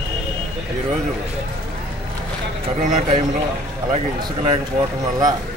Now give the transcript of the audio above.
ఈరోజు కరోనా టైంలో అలాగే ఇసుక లేకపోవటం వల్ల.